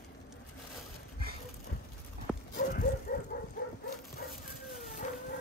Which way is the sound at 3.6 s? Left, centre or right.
Left.